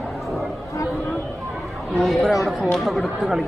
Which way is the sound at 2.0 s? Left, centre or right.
Centre.